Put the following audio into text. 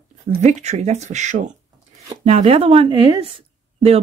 Victory, that's for sure. Now, the other one is the